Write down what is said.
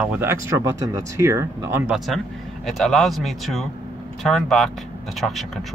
Now with the extra button that's here, the on button, it allows me to turn back the traction control.